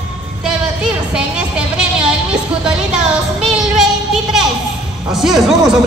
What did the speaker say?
Debatirse en este premio del Miss Cutolita 2023. Así es, vamos a